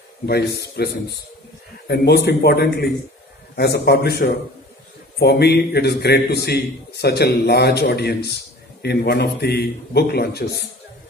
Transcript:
By his presence. And most importantly, as a publisher, for me, it is great to see such a large audience in one of the book launches.